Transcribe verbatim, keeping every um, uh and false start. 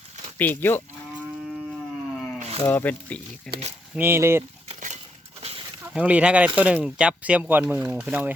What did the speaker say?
ปีกอยู่ เออเป็นปีกเลยนี่เลย น้องลีท่ากันเลยตัวหนึ่งจับเสียมก่อนมือพี่น้องเลย